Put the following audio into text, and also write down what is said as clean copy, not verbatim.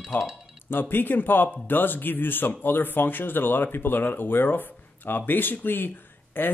Pop. Now, PeeknPop does give you some other functions that a lot of people are not aware of. Basically, as